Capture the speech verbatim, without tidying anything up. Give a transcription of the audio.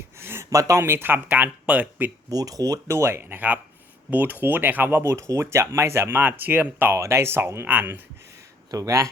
มันต้องมีทำการเปิดปิดบลูทูธด้วยนะครับบลูทูธนะครับว่าบลูทูธจะไม่สามารถเชื่อมต่อได้ สอง อัน ถูกไหม